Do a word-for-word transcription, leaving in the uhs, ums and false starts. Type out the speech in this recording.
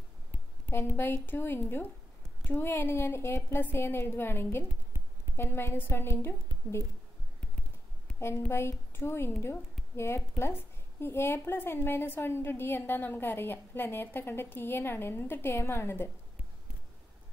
N by two into two എനെ ഞാൻ A plus A എന്ന് എഴുതുകയാണെങ്കിൽ n minus one into d. N by two into a plus ഈ a plus n minus one into d എന്താ നമുക്കറിയാം അല്ലേ? നേരത്തെ കണ്ട ടി എൻ ആണ്. എന്ത് ടേമാണിത്?